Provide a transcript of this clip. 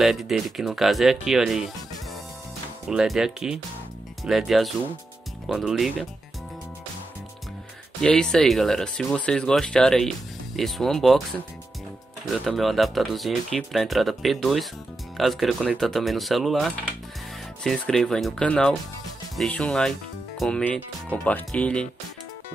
LED dele, que no caso é aqui, olha aí. O LED é aqui, LED azul quando liga. E é isso aí, galera. Se vocês gostaram aí desse unboxing, eu também um adaptadorzinho aqui para a entrada P2, caso queira conectar também no celular. Se inscreva aí no canal, deixe um like, comente, compartilhem.